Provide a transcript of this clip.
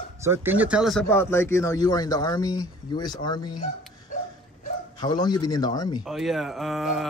So can you tell us about, like, you are in the Army, U.S. Army. How long you been in the Army? Oh yeah.